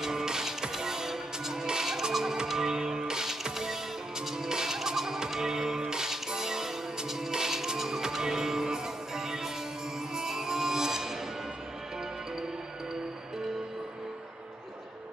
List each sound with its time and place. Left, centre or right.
0.0 s music: centre